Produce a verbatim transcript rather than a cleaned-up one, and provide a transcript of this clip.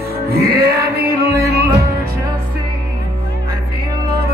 Yeah, I need a little urgency. I need a love.